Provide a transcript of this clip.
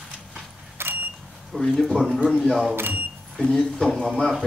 กวีนิพนธ์รุ่นเยาว์ปีนี้ส่งมามาก